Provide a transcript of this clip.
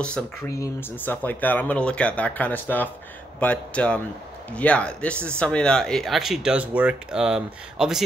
Some creams and stuff like that. I'm gonna look at that kind of stuff. But yeah, this is something that it actually does work. Obviously.